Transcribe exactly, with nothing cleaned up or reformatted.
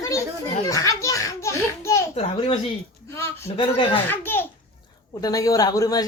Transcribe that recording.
তোর হাগুরি মাসি লুকায় লুকায় খায়। ওটা নাকি ওর হাগুরি মাসি।